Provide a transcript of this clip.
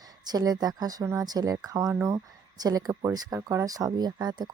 ছেলের দেখাশোনা, ছেলের খাওয়ানো, ছেলেকে পরিষ্কার করা সবই একা হাতে।